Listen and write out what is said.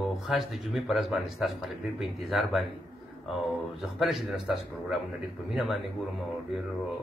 خاص د جمعې پر ورځ باندې ستاسو خلک ډېر په انتظار باندې، او زه خپله چې د ستاسو پروګرامونه ډېر په مینه باندې ګورم او ډېر.